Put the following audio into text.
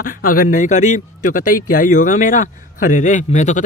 अगर नहीं करी तो कहता ही क्या ही होगा मेरा। अरे रे मैं तो कहता।